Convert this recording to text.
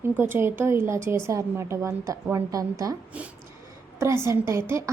ఇంకో చేయితో ఇలా చేసా అనమాట వంట అంతా. ప్రజెంట్ అయితే.